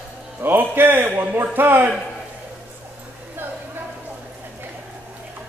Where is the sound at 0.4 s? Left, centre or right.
Right.